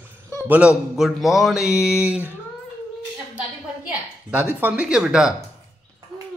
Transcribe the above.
बोलो good morning. दादी phone किया? दादी फोन नहीं किया बेटा।